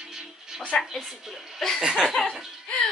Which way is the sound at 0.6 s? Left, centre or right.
Left.